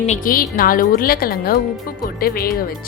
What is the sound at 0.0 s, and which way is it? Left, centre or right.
Speech, left.